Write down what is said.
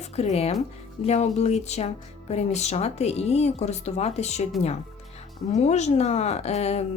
В крем для обличчя, перемішати і користуватися щодня. Можна.